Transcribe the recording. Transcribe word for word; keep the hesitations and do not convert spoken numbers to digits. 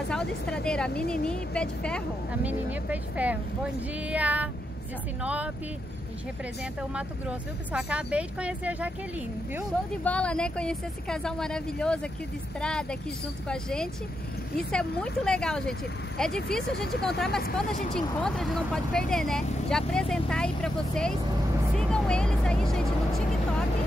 Casal de estradeira, a menininha e Pé de Ferro. A menininha e Pé de Ferro. Bom dia, de Sinop. A gente representa o Mato Grosso, viu, pessoal? Acabei de conhecer a Jaqueline, viu? Show de bola, né? Conhecer esse casal maravilhoso aqui de estrada, aqui junto com a gente. Isso é muito legal, gente. É difícil a gente encontrar, mas quando a gente encontra, a gente não pode perder, né? De apresentar aí pra vocês. Sigam eles aí, gente, no TikTok.